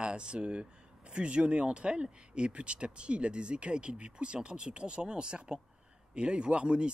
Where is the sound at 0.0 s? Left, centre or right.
Right.